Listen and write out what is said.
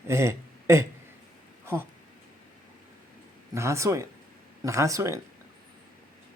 အဲအဲဟောနားဆွင့်နားဆွင့်။